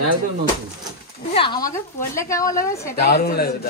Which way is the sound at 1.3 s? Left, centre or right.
Centre.